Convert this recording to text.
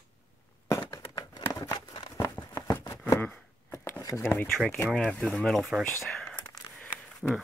This is going to be tricky. We're going to have to do the middle first.